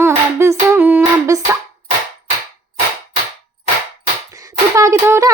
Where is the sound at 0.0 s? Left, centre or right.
Right.